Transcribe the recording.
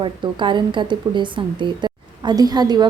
वाटतो, कारण का ते पुढे सांगते. तर आधी हा दिवा.